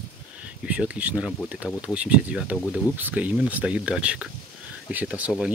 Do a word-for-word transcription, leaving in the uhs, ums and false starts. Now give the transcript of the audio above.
И все отлично работает. А вот восемьдесят девятого года выпуска именно стоит датчик. Если тосола нет,